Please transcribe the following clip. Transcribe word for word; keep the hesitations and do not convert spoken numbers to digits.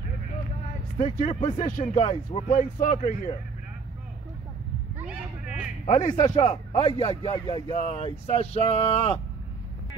Stick to your position, guys. We're playing soccer here. Allez, Sacha. Aïe, aïe, aïe, aïe, aïe. Sacha.